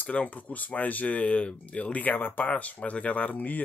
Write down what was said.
Se calhar um percurso mais ligado à paz, mais ligado à harmonia.